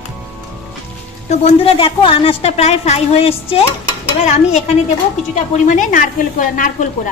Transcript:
তো বন্ধুরা দেখো, আনাজটা প্রায় ফ্রাই হয়ে এসছে। এবার আমি এখানে দেবো কিছুটা পরিমাণে নারকেল কোড়া।